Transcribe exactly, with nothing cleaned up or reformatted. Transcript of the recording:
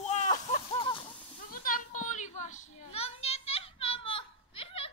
No bo tam boli właśnie. No mnie też, mamo. Wiesz,